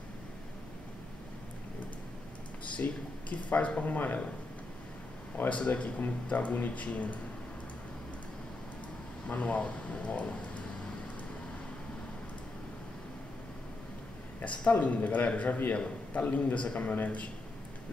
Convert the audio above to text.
Eu sei o que faz pra arrumar ela. Olha essa daqui como tá bonitinha. Manual, não rola. Essa tá linda, galera, eu já vi ela. Tá linda essa caminhonete.